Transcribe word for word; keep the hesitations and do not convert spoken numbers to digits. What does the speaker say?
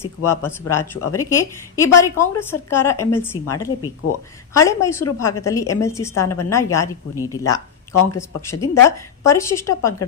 ಸಿಗುವ ಬಸವರಾಜು ಅವರಿಗೆ ಈ ಬಾರಿ ಕಾಂಗ್ರೆಸ್ ಸರ್ಕಾರ ಎಂಎಲ್ಸಿ ಮಾಡಲೇಬೇಕು. ಹಳೆ ಮೈಸೂರು ಭಾಗದಲ್ಲಿ ಎಂಎಲ್ಸಿ ಸ್ಥಾನವನ್ನ ಯಾರಿಗೂ ನೀಡಿಲ್ಲ. ಕಾಂಗ್ರೆಸ್ ಪಕ್ಷದಿಂದ ಪರಿಶಿಷ್ಟ ಪಂಗಡ.